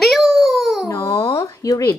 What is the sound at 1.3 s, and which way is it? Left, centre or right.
Speech, left.